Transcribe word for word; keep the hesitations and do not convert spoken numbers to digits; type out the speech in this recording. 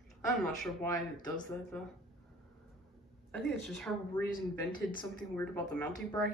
I'm not sure why it does that though. I think it's just Harbor Breeze invented something weird about the mounting bracket.